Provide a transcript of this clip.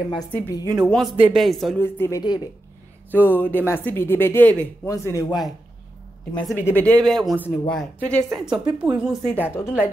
Must still be, once debe is always debe debe. So there must still be debe debe once in a while. There must still be debe debe once in a while. So they said some people even say that Odunlade.